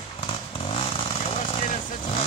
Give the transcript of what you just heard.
Yavaş gelirse.